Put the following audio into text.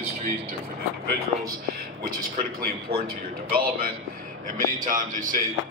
Industries, different individuals, which is critically important to your development. And many times they say,